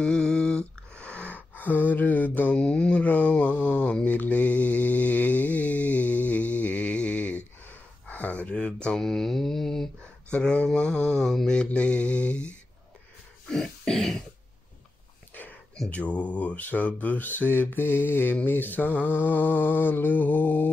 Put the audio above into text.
हर दम रवां मिले, हर दम रवां मिले। जो सबसे बेमिसाल हो।